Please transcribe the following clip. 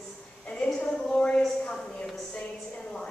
And into the glorious company of the saints in light.